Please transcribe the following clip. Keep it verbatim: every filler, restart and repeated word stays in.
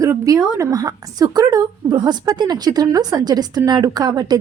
గురుభ్యో నమః. శుక్రుడు బృహస్పతి నక్షత్రంలో సంచరిస్తున్నాడు కాబట్టి.